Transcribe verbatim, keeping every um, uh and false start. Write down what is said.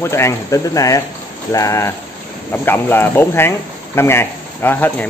Có cho ăn tính đến nay á, là tổng cộng là bốn tháng năm ngày đó, hết ngày.